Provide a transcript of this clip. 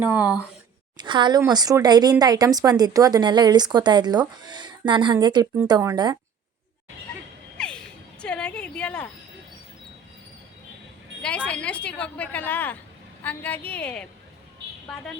ಹಾಲು, ಮೊಸರು, ಡೈರಿಯಿಂದ ಐಟಮ್ಸ್ ಬಂದಿತ್ತು, ಅದನ್ನೆಲ್ಲ ಇಳಿಸ್ಕೋತಾ ಇದ್ಲು. ನಾನು ಹಾಗೆ ಕ್ಲಿಪ್ಪಿಂಗ್ ತೊಗೊಂಡೆ. ಚೆನ್ನಾಗೇ ಇದೆಯಲ್ಲ ಗೈಸ್. NSTಗೆ ಹೋಗ್ಬೇಕಲ್ಲ, ಹಂಗಾಗಿ ಬಾದಾಮಿ.